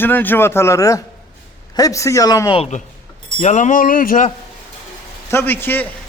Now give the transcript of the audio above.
Cıvataları hepsi yalama oldu. Yalama olunca tabii ki.